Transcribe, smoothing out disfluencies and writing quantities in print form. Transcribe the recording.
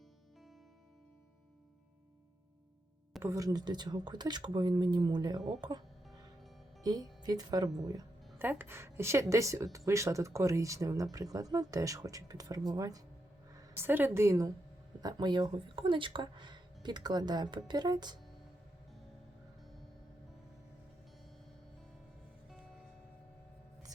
Повернусь до цього куточку, бо він мені муляє око, і підфарбую. Так? Ще десь от вийшла тут коричневим, наприклад, ну теж хочу підфарбувати. Всередину моєго віконечка підкладаю папірець.